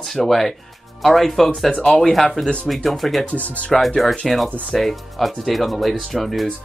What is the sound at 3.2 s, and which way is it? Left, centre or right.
Speech, left.